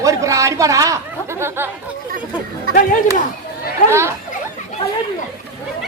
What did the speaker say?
ஓடி போறா, அடிப்பாடா. டேய், ஏந்துடா. ஏந்துடா. ஏந்துடா.